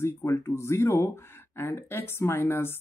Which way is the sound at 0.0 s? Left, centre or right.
Left.